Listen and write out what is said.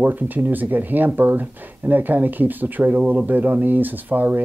Work continues to get hampered, and that kind of keeps the trade a little bit uneasy as far